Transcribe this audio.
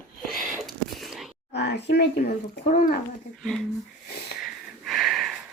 가 심해지면서 코로나가 됐어.